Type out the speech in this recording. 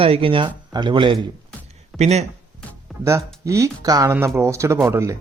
ആയിക്കഴിഞ്ഞാൽ അടിപൊളിയായിരിക്കും. പിന്നെ ഇതാ ഈ കാണുന്ന ബ്രോസ്റ്റഡ് പൗഡറില്ലേ,